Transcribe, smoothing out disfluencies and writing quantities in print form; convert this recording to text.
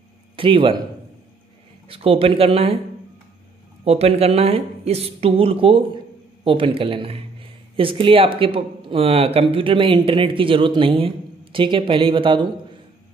31। इसको ओपन करना है, इस टूल को ओपन कर लेना है। इसके लिए आपके कंप्यूटर में इंटरनेट की ज़रूरत नहीं है, ठीक है, पहले ही बता दूं।